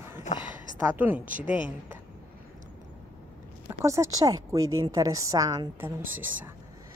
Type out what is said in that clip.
È stato un incidente. Ma cosa c'è qui di interessante? Non si sa.